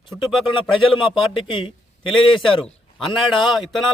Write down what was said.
చుట్టుపక్కల ఉన్న ప్రజలు మా పార్టీకి తెలియజేశారు. అన్నాడా ఇత్తనాలు.